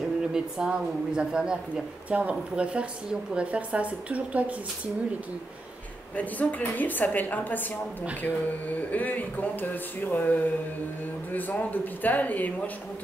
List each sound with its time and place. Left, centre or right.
0.3 s a woman's voice: centre
6.1 s speech: left